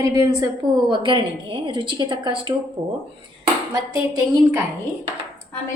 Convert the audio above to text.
ಕರಿಬೇವಿನ ಸೊಪ್ಪು ಒಗ್ಗರಣೆಗೆ, ರುಚಿಗೆ ತಕ್ಕಷ್ಟು ಉಪ್ಪು, ಮತ್ತು ತೆಂಗಿನಕಾಯಿ, ಆಮೇಲೆ.